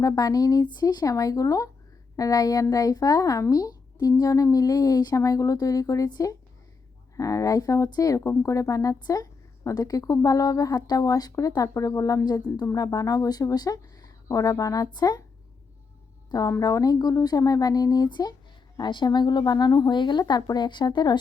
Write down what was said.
আমরা বানিয়ে নিচ্ছি সেমাইগুলো। রায়ান, রাইফা, আমি তিনজনে মিলেই এই সেমাইগুলো তৈরি করেছি। আর রাইফা হচ্ছে এরকম করে বানাচ্ছে। ওদেরকে খুব ভালোভাবে হাতটা ওয়াশ করে তারপরে বললাম যে তোমরা বানাও বসে বসে, ওরা বানাচ্ছে। তো আমরা অনেকগুলো সেমাই বানিয়ে নিয়েছি। আর সেমাইগুলো বানানো হয়ে গেলে তারপরে একসাথে।